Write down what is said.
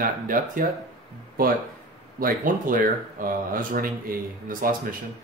That in depth yet, but like one player, I was running in this last mission.